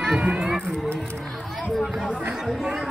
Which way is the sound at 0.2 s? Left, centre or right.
Centre.